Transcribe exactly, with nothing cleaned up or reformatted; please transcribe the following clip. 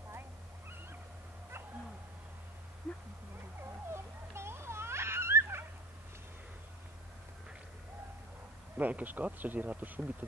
Beh, anche Scott si è girato subito.